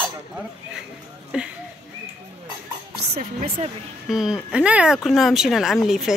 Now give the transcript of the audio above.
بزاف المسابح. هنا كنا مشينا العام اللي فات.